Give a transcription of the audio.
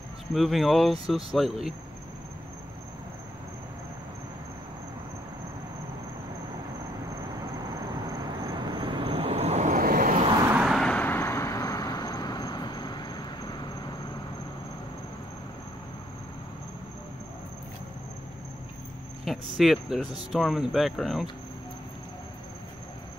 It's moving all so slightly. Can't see it, there's a storm in the background.